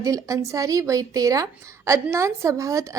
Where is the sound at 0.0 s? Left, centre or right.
Right.